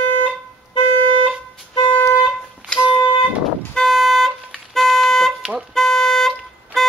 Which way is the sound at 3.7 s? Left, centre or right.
Centre.